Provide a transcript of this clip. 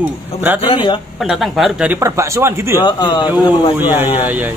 Berarti ini ya pendatang baru dari perbaksoan gitu ya? Oh iya.